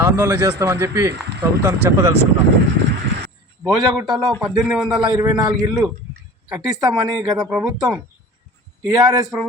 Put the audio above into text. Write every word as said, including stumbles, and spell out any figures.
ఆందోళన చేస్తామని చెప్పి ప్రభుత్వానికి చెప్పదలుచుకున్నాం. భోజగుట్టలో పద్దెనిమిది వందల ఇరవై నాలుగు ఇల్లు కట్టిస్తామని గత ప్రభుత్వం, టీఆర్ఎస్ ప్రభుత్వం.